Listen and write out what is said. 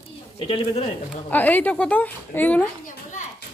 এটা নেবেন না? আর এইটা কত? এইগুলো?